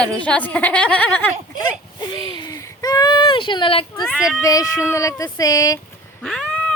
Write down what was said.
সুন্দর লাগতেছে, বেশ সুন্দর লাগতেছে।